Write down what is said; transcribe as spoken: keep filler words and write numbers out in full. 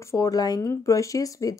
Four lining brushes with